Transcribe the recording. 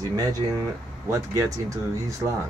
Imagine what gets into his lungs.